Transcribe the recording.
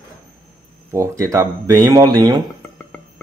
Porque tá bem molinho.